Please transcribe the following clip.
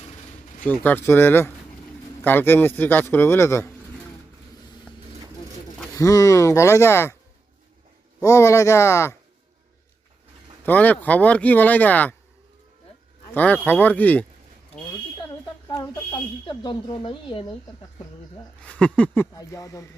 চৌকাঠ চলে এলো, কালকে মিস্ত্রি কাজ করবে বুঝলে তো। বলাইদা, ও বলাইদা, তোমাদের খবর কি বলাইদা? তোমাদের খবর কি? তার যন্ত্র নাই, এ নাই, তার কাজ করবে তাই যাওয়া যন্ত্র।